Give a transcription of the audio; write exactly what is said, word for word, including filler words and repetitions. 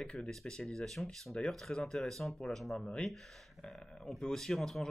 Des spécialisations qui sont d'ailleurs très intéressantes pour la gendarmerie. Euh, on peut aussi rentrer en